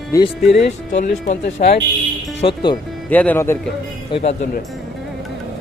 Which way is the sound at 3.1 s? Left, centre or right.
Centre.